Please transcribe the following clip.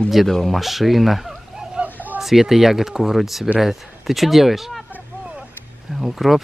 Дедова машина. Света ягодку вроде собирает. Ты что делаешь? Укроп.